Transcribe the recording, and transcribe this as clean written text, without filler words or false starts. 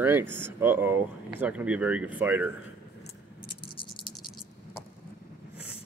Strength. Uh-oh. He's not going to be a very good fighter.